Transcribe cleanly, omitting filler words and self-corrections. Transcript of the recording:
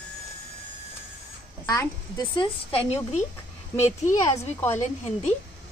And this is fenugreek, methi as we call in Hindi.